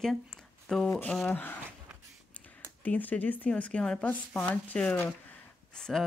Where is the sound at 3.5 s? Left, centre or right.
Left.